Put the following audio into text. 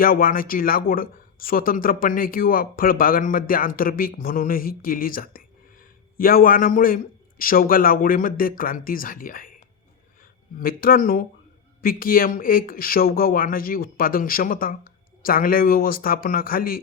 या वाणाची लागवड स्वतंत्रपणे किंवा फळबागांमध्ये आंतरपीक म्हणूनही केली जाते. या वाणामुळे शेवगा लागवडीमध्ये क्रांती झाली आहे. मित्रांनो, PKM 1 शेवगा वाणाची उत्पादन क्षमता चांगल्या व्यवस्थापनाखाली.